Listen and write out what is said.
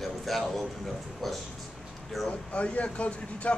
With that, I'll open it up for questions. Daryl? Yeah, Coach, could you talk